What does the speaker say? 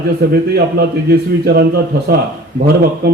राज्यसभेतही आपला तेजस्वी विचारांचा ठसा भरभक्कम.